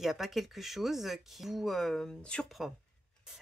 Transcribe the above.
Il n'y a pas quelque chose qui vous surprend.